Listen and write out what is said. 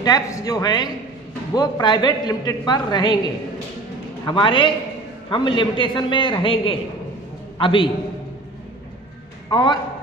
Steps जो हैं वो प्राइवेट लिमिटेड पर रहेंगे, हम लिमिटेशन में रहेंगे अभी। और।